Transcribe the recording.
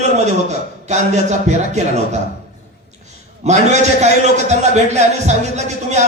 मध्ये होतं, कांद्याचा पेरा केला नव्हता. मांडव्याचे काही लोक त्यांना भेटले आणि सांगितलं की तुम्ही.